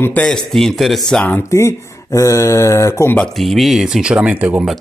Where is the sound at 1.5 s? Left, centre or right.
Left.